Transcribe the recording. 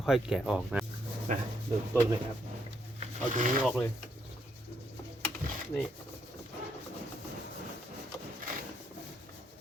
ค่อยแกะออกนะ เริ่มต้นเลยครับ เอาตรงนี้ออกเลย นี่